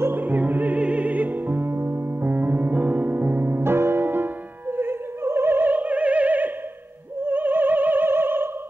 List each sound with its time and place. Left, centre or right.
0.0 s music: right
7.2 s opera: right